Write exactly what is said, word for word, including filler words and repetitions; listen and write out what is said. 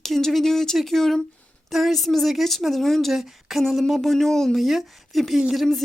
İkinci videoyu çekiyorum. Dersimize geçmeden önce kanalıma abone olmayı ve bildirim